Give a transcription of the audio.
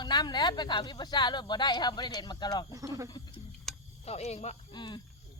น้ำแล้วไปข่าวพี่ประชารถบ่ได้ครับบ่ได้เด่นมากระหลอก เขาเองบ่ อืม